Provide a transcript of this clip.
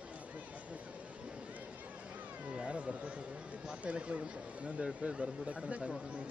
ಯಾರೋ ಬರ್ಕೋತಾರೆ. ವಾರ್ತಾ ಇಲಾಖೆ. ಇನ್ನೊಂದು ಎರಡು ಪೇಜ್ ಬರ್ದ್ಬಿಡಪ್ಪ.